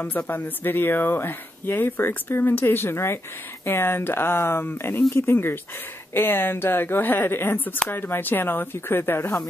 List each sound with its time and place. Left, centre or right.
0.3 s speech: left